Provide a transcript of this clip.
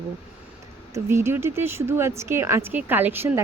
তো ভিডিওটিতে শুধু আজকে কালেকশন।